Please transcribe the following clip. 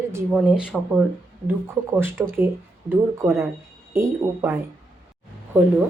জীবনের সকল দুঃখ কষ্টকে দূর করার এই উপায় হলো।